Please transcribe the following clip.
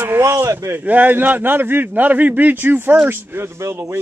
Wall that big. Yeah, not if he beats you first. You have to build a wing.